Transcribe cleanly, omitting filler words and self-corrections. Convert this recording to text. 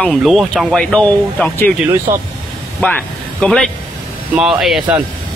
ង់រំលោះចង់វាយដូរចង់ជាវជាលុយសុទ្ធបាទកុំភ្លេចមក ASN។